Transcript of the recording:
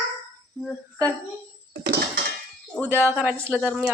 कर. उद्या करायचं असलं तर मी.